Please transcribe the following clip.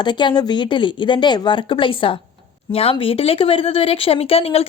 അതൊക്കെ അങ്ങ് വീട്ടിൽ, ഇതെന്റെ വർക്ക് പ്ലേസാ. ഞാൻ വീട്ടിലേക്ക് വരുന്നതുവരെ ക്ഷമിക്കാൻ നിങ്ങൾക്ക്.